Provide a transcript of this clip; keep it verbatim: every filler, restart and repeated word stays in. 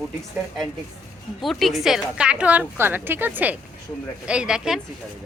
বুটিক্সের অ্যান্টিক্স। বুটিক্সের কাটওয়ার্ক করা, ঠিক আছে? সুন্দর একটা এই দেখেন। fancy sari.